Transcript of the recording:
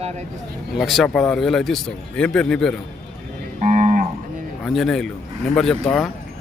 1,16,000 అయితే ఇస్తావు. ఏం పేరు నీ పేరు? ఆంజనేయులు. నెంబర్ చెప్తావా?